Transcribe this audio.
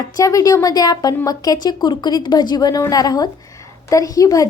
आजच्या व्हिडिओमध्ये आपण मक्याची कुरकुरीत भजी बनवणार आहोत. तर ही भजी